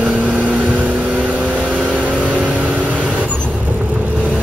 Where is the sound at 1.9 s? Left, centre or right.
Right.